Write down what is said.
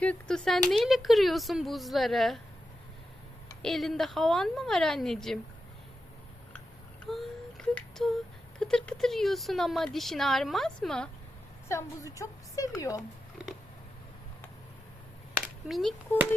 Göktuğ, sen neyle kırıyorsun buzları? Elinde havan mı var anneciğim? Aa, Göktuğ, kıtır kıtır yiyorsun ama dişin ağrımaz mı? Sen buzu çok mu seviyorsun? Minik kuş.